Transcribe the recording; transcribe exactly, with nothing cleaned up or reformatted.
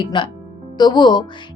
নয়, তবুও।